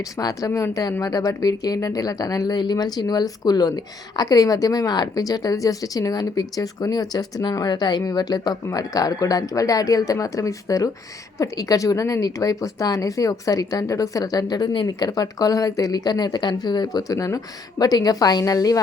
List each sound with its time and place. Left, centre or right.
0.2 s a woman's voice: left
8.7 s a woman's voice: left